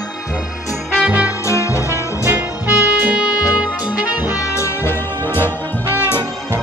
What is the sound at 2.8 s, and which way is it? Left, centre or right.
Music, right.